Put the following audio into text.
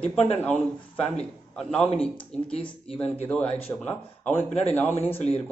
Depend அவனுக்கு family nominee, in case இவனுக்கு ஏதோ ஆயிடுச்சு அப்படின்னா அவனுக்கு பின்னாடி நாமினின்னு சொல்லி இருக்கும்.